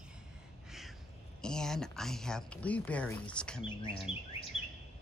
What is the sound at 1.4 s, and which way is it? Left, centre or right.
Speech, centre.